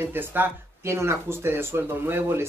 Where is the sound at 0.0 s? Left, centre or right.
Right.